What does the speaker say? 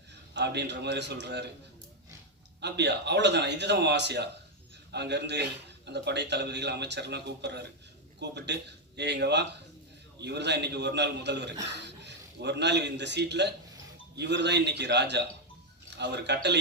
அப்படின்ற மாதிரி சொல்கிறாரு. அப்படியா, அவ்வளோதானா, இதுதான் உன் ஆசையா? அங்கேருந்து அந்த படை தளபதிகள் அமைச்சர்லாம் கூப்பிட்றாரு. கூப்பிட்டு, ஏ இங்கே வா, இவர் தான் இன்றைக்கி ஒரு நாள் முதல்வர், ஒரு நாள் இந்த சீட்டில் இவர் தான் இன்னைக்கு ராஜா, அவர் கட்டளை.